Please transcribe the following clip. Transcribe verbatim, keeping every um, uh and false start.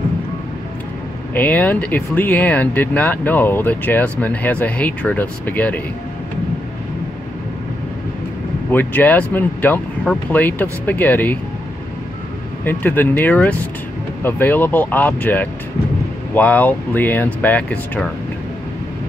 And if Leanne did not know that Jasmine has a hatred of spaghetti, would Jasmine dump her plate of spaghetti into the nearest available object while Leanne's back is turned?